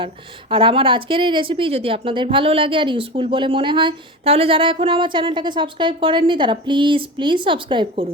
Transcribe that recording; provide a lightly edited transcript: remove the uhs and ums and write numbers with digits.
আর আমার আজকের এই রেসিপি যদি আপনাদের ভালো লাগে আর ইউজফুল বলে মনে হয়, তাহলে যারা এখন আমার চ্যানেলটাকে সাবস্ক্রাইব করেননি তারা please please subscribe করুন।